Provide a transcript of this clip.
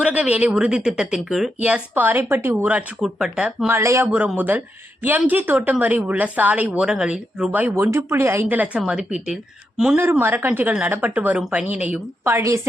ஊரக வேலை உறுதி திட்டத்தின் கீழ் எஸ். பாறைப்பட்டி ஊராட்சிக்குட்பட்ட மல்லையாபுரம் முதல் எம்ஜி தோட்டம் வரை உள்ள சாலை ஓரங்களில் ரூபாய் 1.5 லட்சம் மதிப்பீட்டில் 300 மரக்கன்றுகள் நடப்பட்டு வரும் பணியினையும், பழைய